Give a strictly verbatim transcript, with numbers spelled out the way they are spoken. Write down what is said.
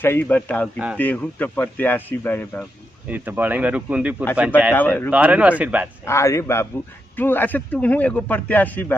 सही बताओ कि हाँ। तेहू तो प्रत्याशी बारे बाबू। ये तो बड़े में रुकुंदीपुर पंचायत अच्छा, बताओ, से तोहरे न रुकुंदीपुर- आशीर्वाद से। अरे बाबू तू, अच्छा तू एगो प्रत्याशी बा।